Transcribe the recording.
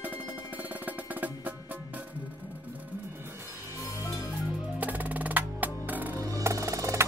(no speech)